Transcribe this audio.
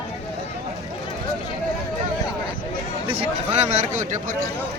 Lisi fana marke.